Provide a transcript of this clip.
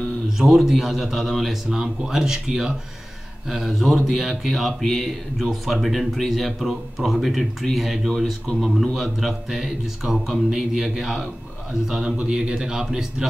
ज़ोर दिया, हज़रत आदम अलैहिस्सलाम को अर्ज किया, ज़ोर दिया कि आप ये जो फॉरबिडन ट्रीज़ है, प्रोहिबिटेड ट्री है, जो जिसको ममनुआ दरख्त है, जिसका हुक्म नहीं दिया गया, हज़रत आदम को दिया गया था कि आपने इस दरख्त।